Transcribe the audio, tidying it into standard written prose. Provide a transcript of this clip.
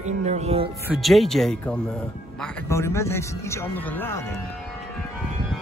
In de VJJ kan. Maar het monument heeft een iets andere lading.